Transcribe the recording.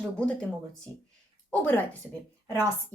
Ви будете молодці. Обирайте собі раз.